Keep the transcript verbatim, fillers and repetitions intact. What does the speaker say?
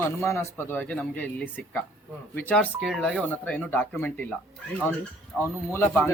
ಅನುಮಾನಾಸ್ಪದವಾಗಿ ನಮಗೆ ಇಲ್ಲಿ ಸಿಕ್ಕ. ವಿಚಾರಿಸ್ ಕೇಳಿದಾಗ ಅವನ ಹತ್ರ ಏನು ಡಾಕ್ಯುಮೆಂಟ್ ಇಲ್ಲ. ಅವನು ಅವನು ಮೂಲ.